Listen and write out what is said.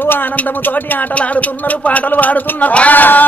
ఆనందముతోటి ఆటలు ఆడుతున్నారు, పాటలు పాడుతున్నారు.